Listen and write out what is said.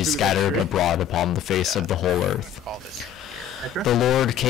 Scattered abroad upon the face of the whole earth. The Lord came.